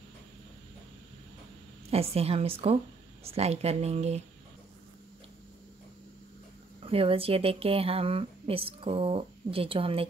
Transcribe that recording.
ऐसे हम इसको सिलाई कर लेंगे। व्यूअर्स ये देखें, हम इसको ये जो हमने